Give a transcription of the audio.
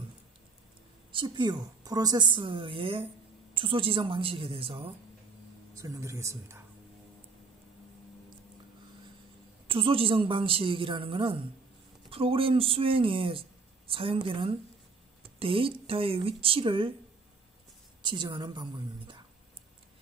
CPU 프로세스의 주소 지정 방식에 대해서 설명드리겠습니다. 주소 지정 방식이라는 것은 프로그램 수행에 사용되는 데이터의 위치를 지정하는 방법입니다.